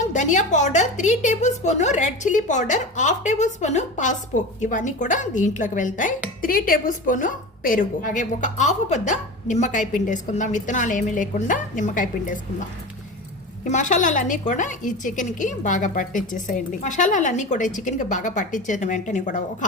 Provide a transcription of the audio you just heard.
ధనియా powder, 3 table spoon red chilli powder, half table spoon పసుపు, ఇవన్నీ కూడా దీంట్లోకి వెళ్తాయి. 3 టేబుల్ స్పూను పెరుగు, అలాగే ఒక హాఫ్ పెద్ద నిమ్మకాయ పిండి వేసుకుందాం. విత్తనాలు ఏమీ లేకుండా నిమ్మకాయ పిండి వేసుకుందాం. ఈ మసాలాలన్నీ కూడా ఈ చికెన్కి బాగా పట్టించేసేయండి. మసాలాలన్నీ కూడా ఈ చికెన్కి బాగా పట్టించేసిన వెంటనే కూడా ఒక